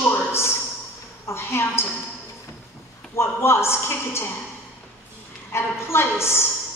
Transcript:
Shores of Hampton, what was Kecoughtan, at a place